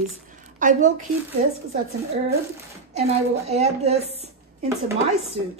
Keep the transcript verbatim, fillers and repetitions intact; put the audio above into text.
I will keep this because that's an herb, and I will add this into my soup.